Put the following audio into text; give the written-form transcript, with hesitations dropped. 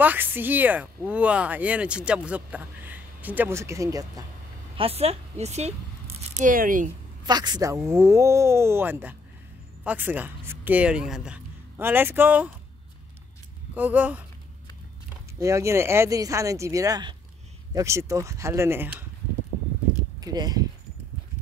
Fox here. 우와, 얘는 진짜 무섭다. 진짜 무섭게 생겼다. 봤어? You see? Scaring fox다. 오 한다. Fox가 scaring 한다. Let's go. Go go. 여기는 애들이 사는 집이라 역시 또 다르네요. 그래.